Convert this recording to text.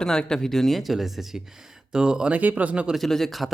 আরেকটা ভিডিও নিয়ে চলে এসেছি। তো অনেকেই প্রশ্ন করেছিল যে খাতা।